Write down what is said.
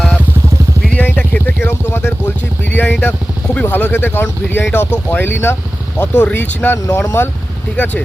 বিরিয়ানিটা খেতে কেরম তোমাদের বলছি। বিরিয়ানিটা খুবই ভালো খেতে, কারণ বিরিয়ানিটা অত অয়েলি না, অত রিচ না, নর্মাল, ঠিক আছে।